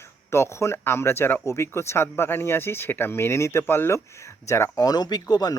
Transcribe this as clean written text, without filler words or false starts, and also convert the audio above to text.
তখন আমরা যারা অভিজ্ঞ ছাদ বাগানি আছি সেটা মেনে নিতে পারলেও যারা অনভিজ্ঞ বা